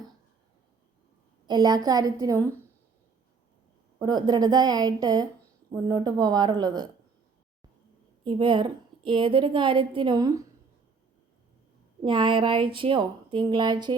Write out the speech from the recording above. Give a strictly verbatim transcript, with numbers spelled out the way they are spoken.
എല്ലാ കാര്യത്തിനും ഒരു ദൃഢതയായിട്ട് മുന്നോട്ട് പോവാറുള്ളത്. ഇവർ ഏതൊരു കാര്യത്തിനും ഞായറാഴ്ചയോ തിങ്കളാഴ്ചയോ.